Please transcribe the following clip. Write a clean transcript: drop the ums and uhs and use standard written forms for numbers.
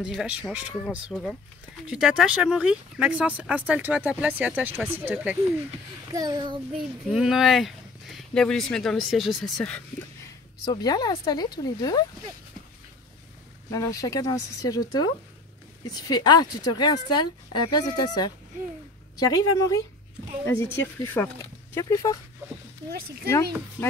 On dit vachement, je trouve, en ce moment. Tu t'attaches, Amaury? Maxence, installe-toi à ta place et attache-toi, s'il te plaît. Comme un bébé. Ouais. Il a voulu se mettre dans le siège de sa sœur. Ils sont bien là installés tous les deux. Maintenant, chacun dans son siège auto. Et tu fais, ah, tu te réinstalles à la place de ta sœur. Tu arrives, Amaury? Vas-y, tire plus fort. Tire plus fort. Moi, c'est comme Non.